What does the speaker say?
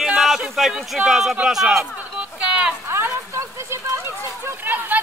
Nie ma tutaj kluczyka, zapraszam. Ale kto chce się bawić szybciutko? Raz, dwa,